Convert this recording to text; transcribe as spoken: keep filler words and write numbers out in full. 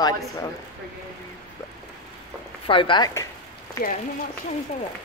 Side as well. Throwback. Yeah, not much change that.